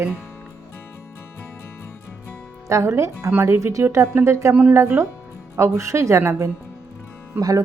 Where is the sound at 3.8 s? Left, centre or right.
Right.